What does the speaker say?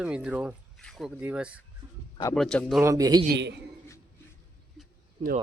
મિત્રો, કોઈક દિવસ આપણે ચકડોળમાં બેસી જઈએ. જો.